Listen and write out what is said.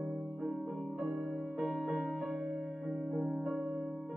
(no speech)